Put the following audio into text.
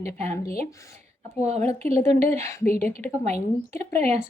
എന്റെ ഫാമിലിയെ. അപ്പോൾ അവളൊക്കെ ഉള്ളതുകൊണ്ട് വീഡിയോ ഒക്കെ എടുക്കാൻ ഭയങ്കര പ്രയാസം.